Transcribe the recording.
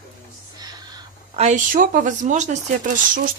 А еще по возможности я прошу,